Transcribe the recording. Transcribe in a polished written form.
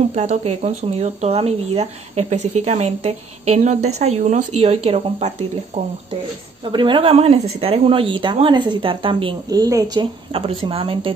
Un plato que he consumido toda mi vida, específicamente en los desayunos, y hoy quiero compartirles con ustedes. Lo primero que vamos a necesitar es una ollita. Vamos a necesitar también leche, aproximadamente